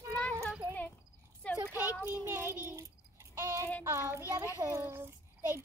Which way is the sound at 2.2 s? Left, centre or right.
Right.